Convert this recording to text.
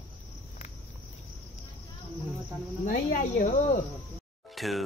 नहीं आइए हो। Two.